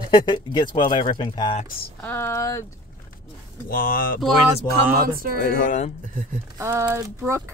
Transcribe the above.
Get spoiled by ripping packs. Blob. Blob, Boy and his Blob. Monster. Wait, hold on. Brook.